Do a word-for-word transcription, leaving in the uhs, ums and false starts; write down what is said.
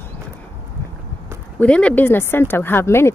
Within the business center, we have many